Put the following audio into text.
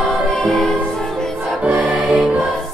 All the instruments are playing.